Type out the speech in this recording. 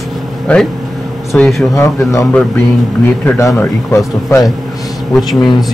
Right? So if you have the number being greater than or equals to 5, which means